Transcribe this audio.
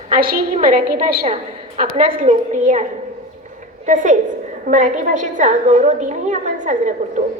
अशी ही मराठी भाषा आपणास लोकप्रिय आहे. तसेच मराठी भाषेचा गौरव दिनही आपण साजरा करतो.